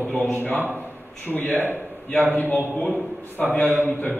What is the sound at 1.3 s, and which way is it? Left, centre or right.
Speech, centre.